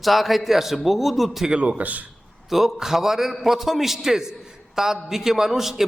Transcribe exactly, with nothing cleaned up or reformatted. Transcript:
চা খাইতে আসে, বহু দূর থেকে লোক আসে। তো খাবারের প্রথম স্টেজ, তার দিকে মানুষ।